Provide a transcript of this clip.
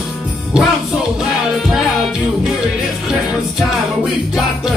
I'm so loud and proud you hear it. It's Christmas time and we've got the